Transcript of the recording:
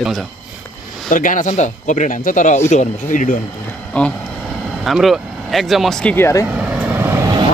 आउँछ। तर गाना छ नि त, कपिराइट हान्छ, तर उयो गर्नुपर्छ, एडिट गर्नुपर्छ। अँ, हाम्रो एक्जामस के के अरे।